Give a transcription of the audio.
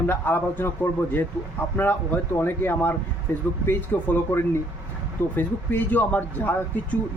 আমরা আলাপ আলোচনা করব, যেহেতু আপনারা হয়তো অনেকে আমার ফেসবুক পেজকেও ফলো করেননি, তো ফেসবুক পেজেও আমার যা কিছু।